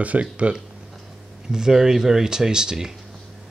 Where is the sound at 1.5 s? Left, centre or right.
Centre.